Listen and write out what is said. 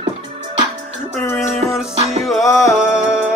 I really wanna see you all.